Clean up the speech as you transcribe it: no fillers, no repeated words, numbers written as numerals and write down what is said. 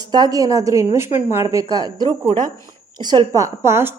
ಹೊಸದಾಗಿ ಏನಾದರೂ ಇನ್ವೆಸ್ಟ್ಮೆಂಟ್ ಮಾಡಬೇಕಾದ್ರೂ ಕೂಡ ಸ್ವಲ್ಪ ಪಾಸ್ಟ್.